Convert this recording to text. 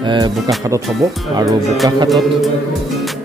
বোকাখাতত হ'ব আৰু বোকাখাতত।